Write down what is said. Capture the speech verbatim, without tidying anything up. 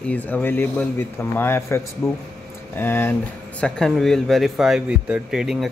Is available with Myfxbook, and second we will verify with the trading.